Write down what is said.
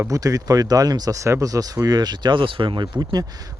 Бути відповідальним за себе, за своє життя, за своє майбутнє.